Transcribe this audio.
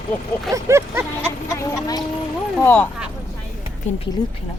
พ่อ เป็นพิลึกเนาะ